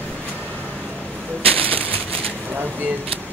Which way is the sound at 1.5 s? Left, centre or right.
Left.